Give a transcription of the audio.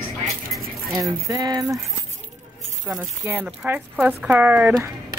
And then I'm gonna scan the Price Plus card.